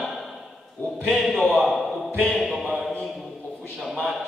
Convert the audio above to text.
Upendo mara nyingi hupofusha macho.